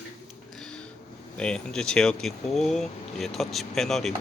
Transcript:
네, 현재 제어기고 이제 터치 패널이고.